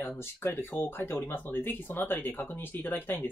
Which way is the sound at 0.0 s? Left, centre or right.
Left.